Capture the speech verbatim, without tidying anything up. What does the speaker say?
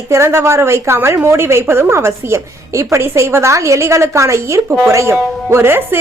திறந்தவாறு வைக்காமல் மூடி வைப்பதும் அவசியம். இப்படி செய்வதால் எலிகளுக்கான ஈர்ப்பு குறையும். ஒரு.